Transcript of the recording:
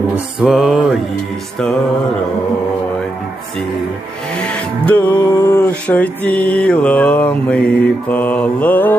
У своїй сторонці, душу й тіло ми.